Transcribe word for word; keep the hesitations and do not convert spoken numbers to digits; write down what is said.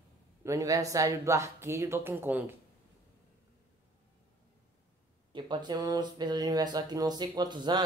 No aniversário do arcade do Donkey Kong. Que pode ser um especial de aniversário aqui não sei quantos anos.